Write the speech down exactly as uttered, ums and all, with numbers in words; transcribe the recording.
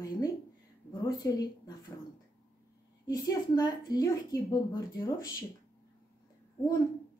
Войны бросили на фронт. И сев на легкий бомбардировщик, он